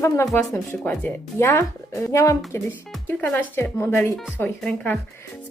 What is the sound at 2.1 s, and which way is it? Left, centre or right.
Speech, left.